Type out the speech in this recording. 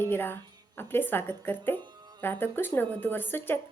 वीरा आपले स्वागत करते. राधाकृष्ण वधूवर सूचक.